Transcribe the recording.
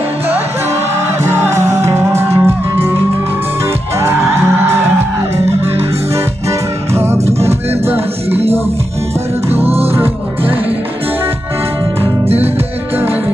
आंखों में बसी हो पर दूर हो गए, दिल के।